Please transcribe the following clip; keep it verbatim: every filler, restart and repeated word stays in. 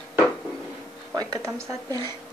Voikkatam saat.